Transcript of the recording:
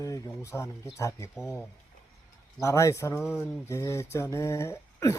용서하는 게 자비고, 나라에서는 예전에.